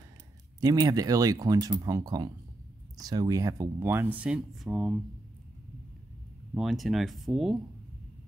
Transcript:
Then we have the earlier coins from Hong Kong. So we have a 1 cent from 1904.